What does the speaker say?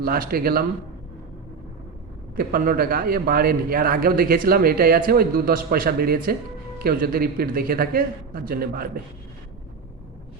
লাস্টে গেলাম 53 টাকা, এ বাড়েনি। আর আগেও দেখেছিলাম এটাই আছে, ওই 2-10 পয়সা বেড়েছে। কেউ যদি রিপিট দেখে থাকে তার জন্যে বাড়বে।